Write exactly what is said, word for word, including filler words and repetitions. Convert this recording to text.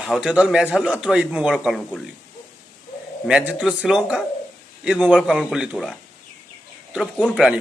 ভারতীয় দল ম্যাচ হারলো আর তোরা ঈদ মুবারক পালন করলি। ম্যাচ জিতলো শ্রীলঙ্কা, ঈদ মুবারক পালন করলি তোরা। তোরা কোন প্রাণী?